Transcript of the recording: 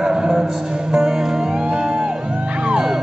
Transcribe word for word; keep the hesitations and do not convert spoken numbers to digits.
Bloodstream.